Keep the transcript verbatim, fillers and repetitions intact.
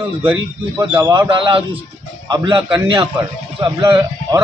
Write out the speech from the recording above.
उस गरीब के ऊपर दबाव डाला, उस अबला कन्या पर, उस अबला औरत।